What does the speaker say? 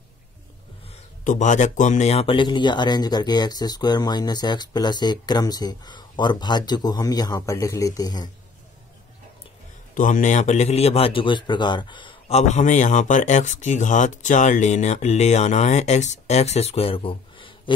तो भाजक को हमने यहाँ पर लिख लिया अरेंज करके x square minus x plus 1 क्रम से, और भाज्य को हम यहाँ पर लिख लेते हैं। तो हमने यहाँ पर लिख लिया भाज्य को इस प्रकार। अब हमें यहाँ पर x की घात 4 ले आना है एक्स स्क्वायर को।